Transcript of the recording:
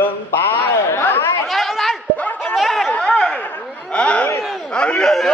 ไป เอาเลยเอาเลยเอาเลย